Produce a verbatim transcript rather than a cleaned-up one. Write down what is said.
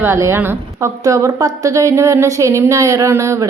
ദേവാലയമാണ്. October പത്ത് കഴിഞ്ഞ് വരുന്ന ശനിയും ഞായറാണ് ഇവിടെ.